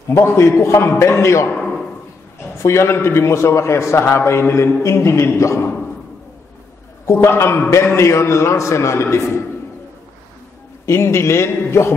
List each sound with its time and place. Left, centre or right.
0.1 s a man's voice: left
2.6 s a man's voice: left
7.1 s a man's voice: left
10.9 s a man's voice: left